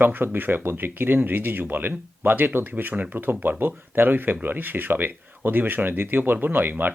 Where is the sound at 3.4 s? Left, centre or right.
Right.